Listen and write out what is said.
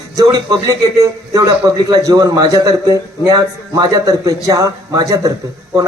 जेवढी पब्लिक येते तेवढ्या पब्लिकला जेवण माझ्यातर्फे, न्याज माझ्यातर्फे, चहा माझ्यातर्फे. कोणा.